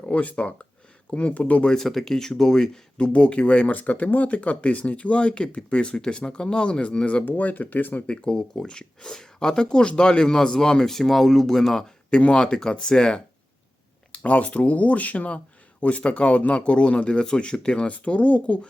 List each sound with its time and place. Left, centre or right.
0.0 s speech: left
1.8 s speech: centre
3.0 s speech: left
7.3 s speech: left
8.3 s speech: left
12.1 s speech: left
14.1 s speech: left